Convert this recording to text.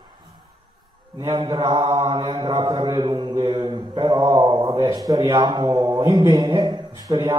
Ne andrà per le lunghe, però vabbè, speriamo in bene, speriamo.